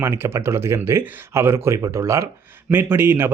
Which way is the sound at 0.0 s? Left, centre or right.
Right.